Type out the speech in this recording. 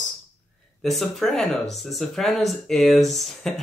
The Sopranos. The Sopranos is...